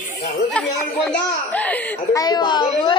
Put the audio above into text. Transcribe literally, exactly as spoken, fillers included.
రోజు ఏమనుకుందా? అయ్య బాబోయ్.